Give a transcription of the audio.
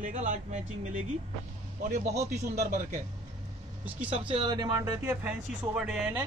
मिलेगा, light matching मिलेगी और ये बहुत ही सुंदर वर्क है। इसकी सबसे ज्यादा डिमांड रहती है, fancy sober design है।